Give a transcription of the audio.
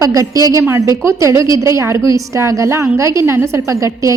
ಗಟ್ಟಿಯಾಗೆ ಮಾಡಬೇಕು, ತೆಳುಗಿದ್ರೆ ಯಾರಿಗೂ ಇಷ್ಟ ಆಗಲ್ಲ. ಹಂಗಾಗಿ ನಾನು ಸ್ವಲ್ಪ ಗಟ್ಟಿಯಾಗಿ.